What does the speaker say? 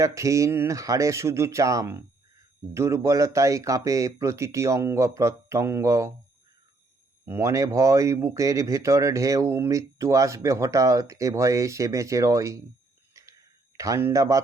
ক্ষীণ, হাড়ে শুধু চাম, দুর্বলতায় কাঁপে প্রতিটি অঙ্গ প্রত্যঙ্গ। মনে ভয়, বুকের ভেতর ঢেউ, মৃত্যু আসবে হঠাৎ এ ভয়ে সে বেঁচে রয়। ঠান্ডা।